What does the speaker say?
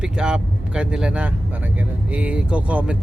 Pick up kanila na, parang ganun. I-comment.